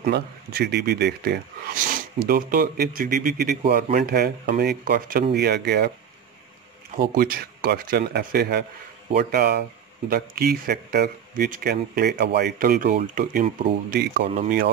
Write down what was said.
अपना जीडीपी देखते हैं। दोस्तों, इस जीडीपी की रिक्वायरमेंट है, हमें एक क्वेश्चन दिया गया, वो कुछ क्वेश्चन ऐसे है, what are the key factor which can play a vital role to improve the economy।